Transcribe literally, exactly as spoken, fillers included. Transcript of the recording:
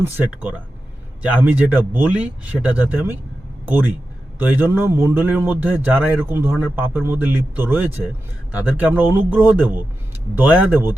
Set করা, যে আমি যেটা বলি সেটা যাতে আমি করি। তো এই জন্য মণ্ডলীর মধ্যে যারা এরকম ধরনের পাপের মধ্যে লিপ্ত রয়েছে, তাদেরকে আমরা অনুগ্রহ দেব, দয়া দেব।